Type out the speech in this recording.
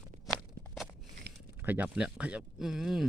ขยับแล้วขยับ